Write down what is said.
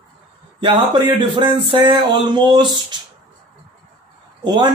यहां पर ये डिफरेंस है ऑलमोस्ट 1।